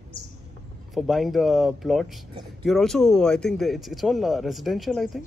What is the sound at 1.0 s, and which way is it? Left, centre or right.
Speech, centre.